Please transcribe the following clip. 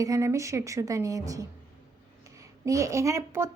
এখানে আমি শেড সুতা নিয়েছি। নিয়ে এখানে।